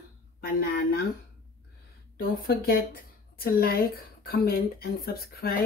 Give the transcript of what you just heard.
Banana. Don't forget to like, comment, and subscribe.